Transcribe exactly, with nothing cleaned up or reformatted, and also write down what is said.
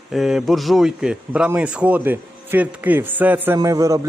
Е, буржуйки, брами, сходи, фіртки, все це ми виробляємо.